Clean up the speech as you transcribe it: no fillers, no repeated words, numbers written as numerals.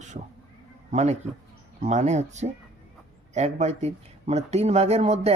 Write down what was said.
মানে কি? মানে হচ্ছে 1/3, মানে 3 ভাগের মধ্যে।